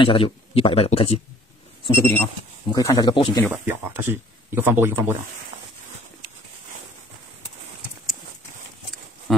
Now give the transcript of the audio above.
一下它就一摆一摆的不开机，松弛归零啊。我们可以看一下这个波形电流表啊，它是一个方波一个方波的啊。